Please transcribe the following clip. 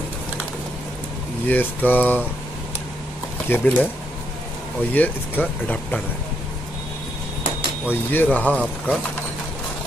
ये इसका केबल है और ये इसका एडाप्टर है और ये रहा आपका।